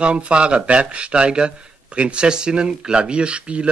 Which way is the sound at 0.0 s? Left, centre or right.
Right.